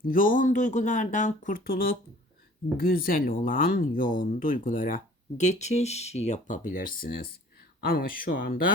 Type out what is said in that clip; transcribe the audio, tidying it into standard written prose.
Yoğun duygulardan kurtulup güzel olan yoğun duygulara geçiş yapabilirsiniz. Ama şu anda